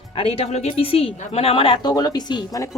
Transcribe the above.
আর এইটা হলো গিয়ে পিসি, মানে আমার এতগুলো পিসি, মানে।